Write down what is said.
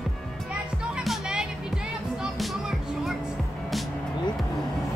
Yeah, just don't hit my leg. If you do, I'm stuck because I'm wearing shorts.